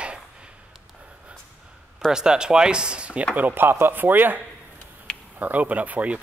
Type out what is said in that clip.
Press that twice. Yep, it'll pop up for you, or open up for you.